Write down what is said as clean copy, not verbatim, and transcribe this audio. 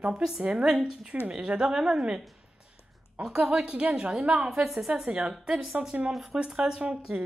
En plus, c'est Aemond qui tue, mais j'adore Aemond, mais encore eux qui gagnent, j'en ai marre en fait, c'est ça, il y a un tel sentiment de frustration qui